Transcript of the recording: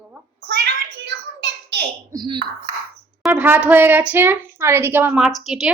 খয়রা মাছ এরকম দেখতে। আমার ভাত হয়ে গেছে, আর এদিকে আমার মাছ কেটে।